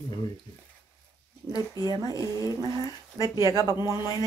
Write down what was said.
ได้เปียมาอีกนะคะ ได้เปียกับบักม่วงหน่อยหนึ